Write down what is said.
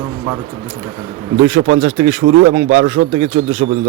1200-1400 টাকা। 250 থেকে শুরু এবং 1200 থেকে 1400 পর্যন্ত।